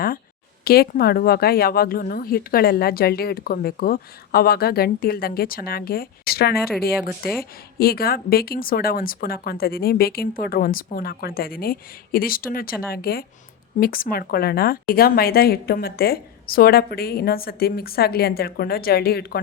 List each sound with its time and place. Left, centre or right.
0.6 s speech: left